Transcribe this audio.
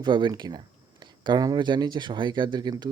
পাবেন কিনা। কারণ আমরা জানি যে সহায়িকাদের কিন্তু।